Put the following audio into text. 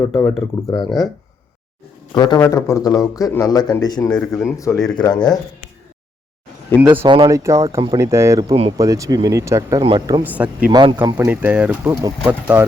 Rotavator கொடுக்குறாங்க. Rotavator பொறுத்தளவுக்கு நல்ல கண்டிஷனில் இருக்குதுன்னு சொல்லியிருக்கிறாங்க. இந்த சோனாலிகா கம்பெனி தயாரிப்பு 30 HP mini tractor மற்றும் சக்திமான் கம்பெனி தயாரிப்பு 36.